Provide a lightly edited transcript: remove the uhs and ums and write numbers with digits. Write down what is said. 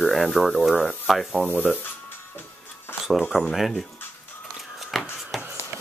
Your Android or iPhone with it. So that'll come in handy.